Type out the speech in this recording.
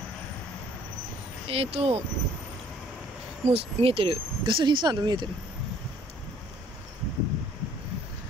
もう見えてる。ガソリンスタンド見えてる。